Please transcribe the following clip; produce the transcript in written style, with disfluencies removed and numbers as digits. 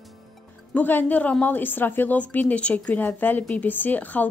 Müğənni Ramal İsrafilov bir neçə gün əvvəl BBC Xalq.